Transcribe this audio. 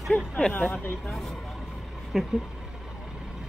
Nakakatay.